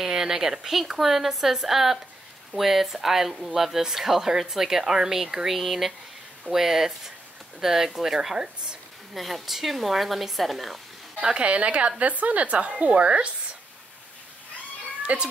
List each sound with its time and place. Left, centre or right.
0.0 s speech: centre
11.1 s a woman's voice: right
15.1 s a woman's voice: right